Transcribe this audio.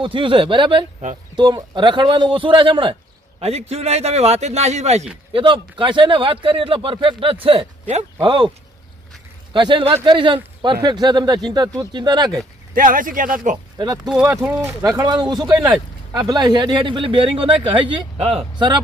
થયું છે, બરાબર? હા. તો રખડવાનું ઓછું રહે છે હમણાં. હજી થયું નહીં, તમે વાત જ નાખી પાછી. એ તો કશાને વાત કરી એટલે પરફેક્ટ જ છે. એમ? હવ, કશાને વાત કરી છે ને પરફેક્ટ છે. તમે તું ચિંતા ના કર. તે હવે શું કહેતા હતા કહો. એટલે તું હવે થોડું રખડવાનું ઓછું કઈ નાખ. આ પેલા હેડી હેડી પેલી બેરિંગો ના કહે છે. હા. સરા.